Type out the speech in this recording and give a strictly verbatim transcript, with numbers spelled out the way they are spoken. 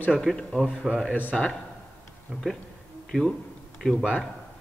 Circuit of uh, S R, okay, Q, Q bar.